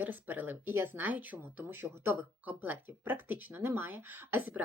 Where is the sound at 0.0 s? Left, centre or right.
Right.